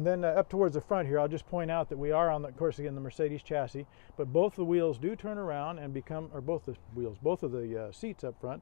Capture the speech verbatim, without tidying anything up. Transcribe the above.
And then uh, up towards the front here, I'll just point out that we are on, the, of course, again, the Mercedes chassis, but both the wheels do turn around and become, or both the wheels, both of the uh, seats up front.